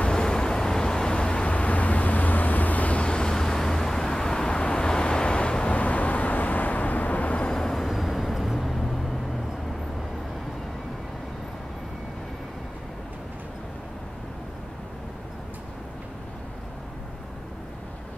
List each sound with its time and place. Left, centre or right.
0.0 s vehicle: centre
5.8 s vehicle: left
7.4 s music: centre
8.6 s vehicle: centre